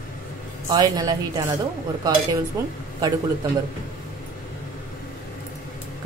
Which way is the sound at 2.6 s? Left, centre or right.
Centre.